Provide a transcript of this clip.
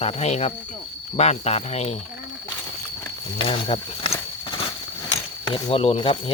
ตาดให้ครับ บ้านตาดให้ งามครับ เห็ดหัวโลนครับ